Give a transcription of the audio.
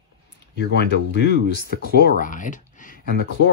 You're going to lose the chloride, and the chloride